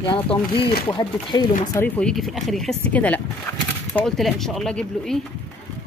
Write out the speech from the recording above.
يعني تنظيف وهدة حيل ومصاريف ويجي في الآخر يخس كده، لا. فقلت لا ان شاء الله أجيب له إيه.